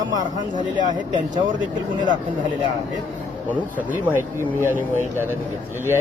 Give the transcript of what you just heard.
मारहाण झालेले आहेत, त्यांच्यावर देखील गुन्हे दाखल झालेले आहेत. म्हणून सगळी माहिती मी आणि महेश दादांनी घेतलेली आहे.